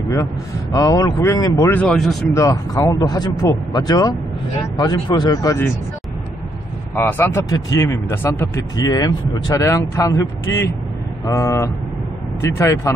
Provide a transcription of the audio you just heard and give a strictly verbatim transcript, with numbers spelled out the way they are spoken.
고요. 아, 오늘 고객님 멀리서 와주셨습니다. 강원도 화진포 맞죠? 네. 화진포에서 여기까지. 아, 싼타페 디엠입니다. 싼타페 디엠. 이 차량 탄 흡기, 어, D타입 하나.